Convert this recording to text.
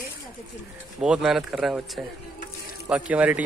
बहुत मेहनत कर रहे हैं बच्चे। बाकी हमारी टीम।